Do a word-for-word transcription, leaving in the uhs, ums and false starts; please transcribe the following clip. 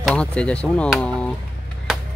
Tao hết cho xuống nó.